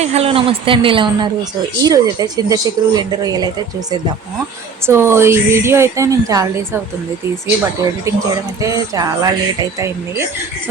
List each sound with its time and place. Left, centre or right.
0.0 s a woman's voice: right
4.9 s speech: centre
8.6 s speech: centre